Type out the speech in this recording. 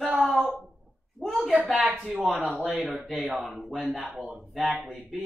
So, we'll get back to you on a later date on when that will exactly be.